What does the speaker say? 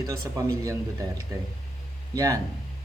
Ito sa pamilyang Duterte. Yan.